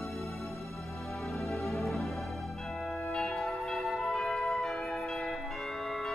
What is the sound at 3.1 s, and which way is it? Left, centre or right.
Music, centre.